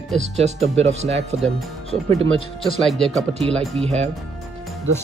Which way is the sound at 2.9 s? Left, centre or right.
Centre.